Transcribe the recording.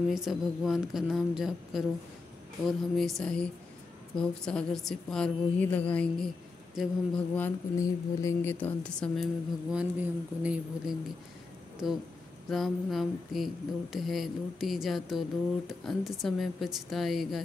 हमेशा भगवान का नाम जाप करो और हमेशा ही भव सागर से पार वो ही लगाएंगे। जब हम भगवान को नहीं भूलेंगे तो अंत समय में भगवान भी हमको नहीं भूलेंगे। तो राम नाम की लूट है, लूटी जा तो लूट, अंत समय पछताएगा।